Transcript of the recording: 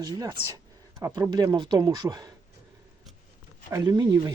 Наживлятися. А проблема в тому, що алюмінієвий.